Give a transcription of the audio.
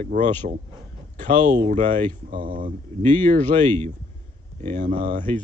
Russell. Cold day, New Year's Eve, and he's